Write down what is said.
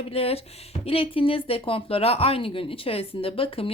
İlettiğiniz dekontlara aynı gün içerisinde bakım.